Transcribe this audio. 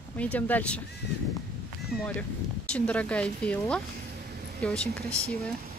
Мы идем дальше к морю. Очень дорогая вилла и очень красивая.